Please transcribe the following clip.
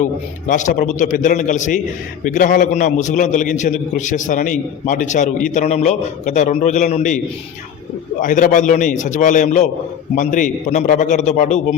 రాష్ట్ర ప్రభుత్వ పెద్దలను కలిసి విగ్రహాలకున్న ముసుగులను తొలగించేందుకు కృషి చేస్తానని మాటిచ్చారు. ఈ తరుణంలో గత 2 రోజుల నుండి హైదరాబాద్లోని సచివాలయంలో మంత్రి పొన్నం ప్రభాకర్తో పాటు ఉప